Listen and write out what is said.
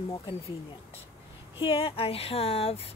More convenient. Here I have